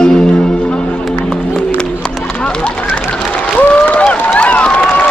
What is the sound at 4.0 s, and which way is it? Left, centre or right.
Run, left.